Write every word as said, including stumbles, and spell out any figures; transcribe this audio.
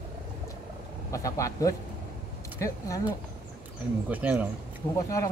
Pas aku adus, dek nganu Ini bungkusnya dong. Bungkusnya.